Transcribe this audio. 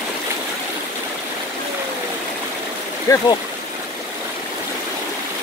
Careful.